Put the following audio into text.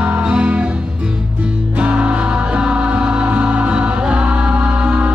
(no speech)